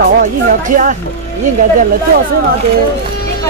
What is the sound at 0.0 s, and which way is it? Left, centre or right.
Speech, right.